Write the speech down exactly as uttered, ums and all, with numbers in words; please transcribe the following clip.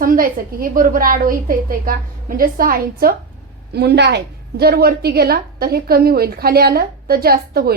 समजायचं की हे बरोबर आडवं इथं येतंय का, म्हणजे सहा इंच मुंडा आहे. जर वरती गेला तर हे कमी होईल, खाली आलं तर जास्त होईल.